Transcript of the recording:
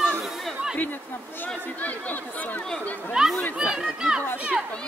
Тренер к нам пришел, перед с вами, который волнуется. Ну, была ошибка.